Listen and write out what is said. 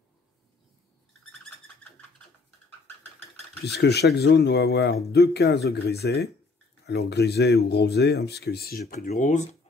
Puisque chaque zone doit avoir deux cases grisées. Alors grisé ou rosé, hein, puisque ici j'ai pris du rose.